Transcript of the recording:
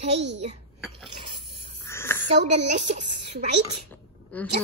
Hey, so delicious, right?